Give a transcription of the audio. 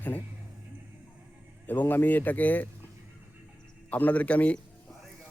এখানে। এবং আমি এটাকে আপনাদেরকে আমি।